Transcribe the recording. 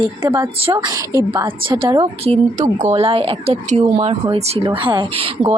দেখতে পাচ্ছ এই বাচ্চাটারও কিন্তু গলায় একটা টিউমার হয়েছিল। হ্যাঁ।